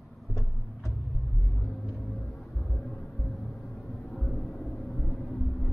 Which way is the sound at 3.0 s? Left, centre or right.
Centre.